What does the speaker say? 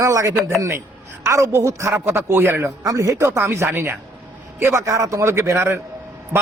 লাগাইতেন দেন নাই, আরো বহুত খারাপ কথা কই হারিল। আমি সেটাও তো আমি জানি না কে বা কারা তোমাদেরকে ব্যানারের।